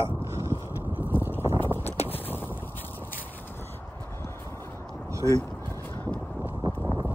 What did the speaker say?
See?